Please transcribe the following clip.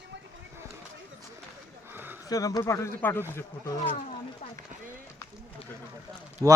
तुझा नंबर पाठवायचे, पाठव तुझे फोटो.